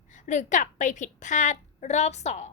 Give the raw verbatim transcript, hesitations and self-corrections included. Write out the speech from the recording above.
หรือกลับไปผิดพลาดรอบสอง